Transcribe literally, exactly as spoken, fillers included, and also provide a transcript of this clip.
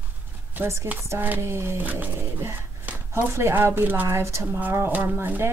Let's get started. Hopefully I'll be live tomorrow or Monday.